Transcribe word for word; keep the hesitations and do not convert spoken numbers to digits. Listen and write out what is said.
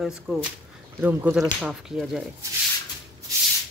इसको रूम को ज़रा साफ़ किया जाए।